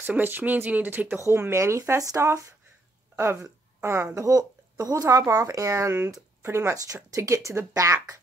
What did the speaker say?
So which means you need to take the whole Manifest off of the whole top off, and pretty much to get to the back.